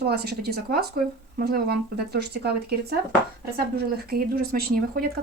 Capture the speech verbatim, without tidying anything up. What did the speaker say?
Готувалася ще тоді закваскою. Можливо, вам буде теж цікавий такий рецепт. Рецепт дуже легкий, дуже смачні виходять.